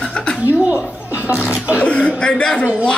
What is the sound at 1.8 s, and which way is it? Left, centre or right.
Speech, left.